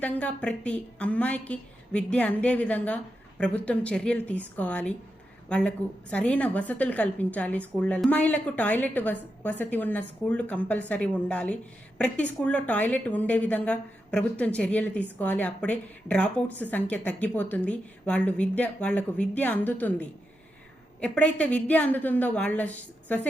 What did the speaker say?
విధంగా ప్రతి అమ్మాయికి విద్య అందే విధంగా ప్రభుత్వం చర్యలు తీసుకోవాలి. వాళ్లకు సరైన వసతులు కల్పించాలి. స్కూళ్ళలో అమ్మాయిలకు టాయిలెట్ వసతి ఉన్న స్కూళ్ళు కంపల్సరీ ఉండాలి. ప్రతి స్కూల్లో టాయిలెట్ ఉండే విధంగా ప్రభుత్వం చర్యలు తీసుకోవాలి. అప్పుడే డ్రాప్అవుట్స్ సంఖ్య తగ్గిపోతుంది. వాళ్లకు విద్య అందుతుంది. ఎప్పుడైతే విద్య అందుతుందో వాళ్ళ స్వశక్తి.